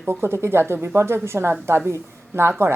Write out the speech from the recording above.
পক্ষ থেকে জাতীয় বিপর্যয় ঘোষণার দাবি না করা।